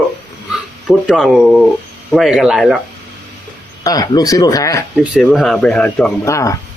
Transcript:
ผู้จองไว้กันหลายแล้ว ลูกศิษย์ลูกหา ลูกศิษย์ลูกหาไปหาจองมา